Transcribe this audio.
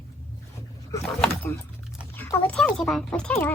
아, 짜증나 진짜. 아, 왜 태양이 제발. 왜 태양이 나와요?